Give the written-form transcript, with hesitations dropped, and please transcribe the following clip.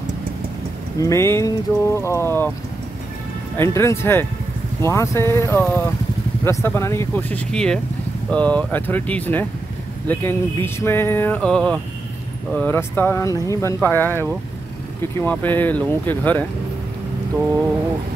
Main जो entrance है वहाँ से रास्ता बनाने की कोशिश की है अथॉरिटीज़ ने, लेकिन बीच में रास्ता नहीं बन पाया है वो, क्योंकि वहाँ पे लोगों के घर हैं। तो।